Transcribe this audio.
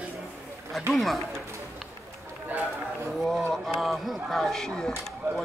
Adu ŋmaa. Wɔ aahu kɛyashi lɛ,